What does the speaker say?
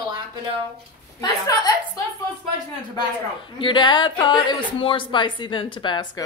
Jalapeño. That's not, that's less spicy than Tabasco. Your dad thought it was more spicy than Tabasco.